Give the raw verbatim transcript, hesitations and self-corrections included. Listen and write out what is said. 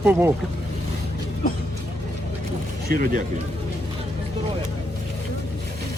Помог. Щиро дякую.